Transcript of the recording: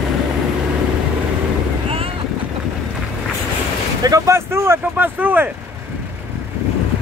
E kom pastrue, e kom pastrue!